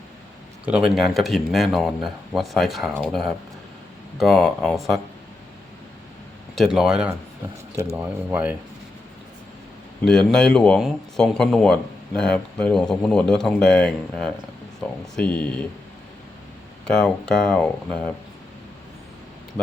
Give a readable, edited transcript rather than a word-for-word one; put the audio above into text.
ก็ต้องเป็นงานกฐินแน่นอนนะวัดทรายขาวนะครับ ก็เอาสัก700แล้วกันนะ700ไวๆเหรียญในหลวงทรงผนวดนะครับในหลวงทรงผนวดเนื้อทองแดงนะฮะ2499นะครับ